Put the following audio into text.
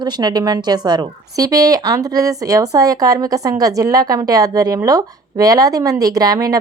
Demand చేశారు. CPI Andhra Pradesh వ్యవసాయ కార్మిక సంఘ జిల్లా కమిటీ ఆధ్వర్యంలో వేలాది మంది గ్రామీణ.